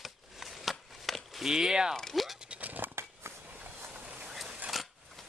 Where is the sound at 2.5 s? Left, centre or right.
Right.